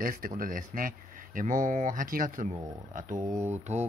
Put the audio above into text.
です。ってことでですね。もう8月もあと10